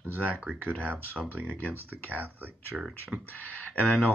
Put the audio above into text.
Zackory could have something against the Catholic Church. And I know